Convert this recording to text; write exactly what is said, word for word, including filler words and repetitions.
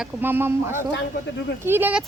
মামাম আসো। কি লেগেছে?